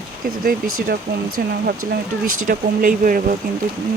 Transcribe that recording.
কিছুতেই বৃষ্টিটা কমছে না। ভাবছিলাম একটু বৃষ্টিটা কমলেই বেরোবো, কিন্তু।